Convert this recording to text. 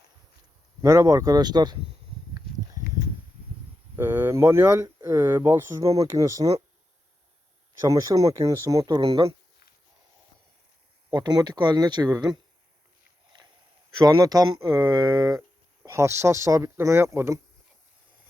Merhaba arkadaşlar. Manuel bal süzme makinesini çamaşır makinesi motorundan otomatik haline çevirdim. Şu anda tam hassas sabitleme yapmadım.